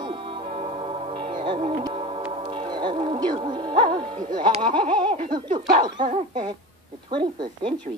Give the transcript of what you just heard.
The 21st century.